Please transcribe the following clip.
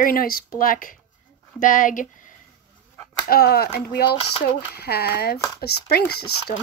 Very nice black bag. And we also have a spring system.